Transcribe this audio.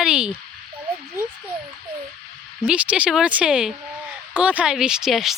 বৃষ্টি এসে পড়েছে। কোথায় বৃষ্টি আসছে?